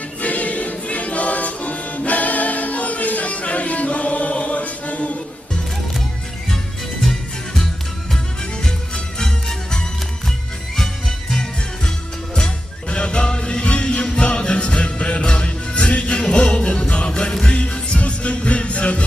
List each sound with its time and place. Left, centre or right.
0.2 s music: left
9.1 s music: centre
12.9 s music: left